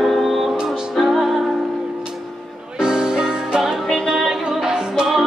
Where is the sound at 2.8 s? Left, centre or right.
Centre.